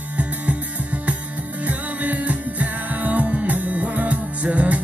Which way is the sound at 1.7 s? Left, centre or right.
Right.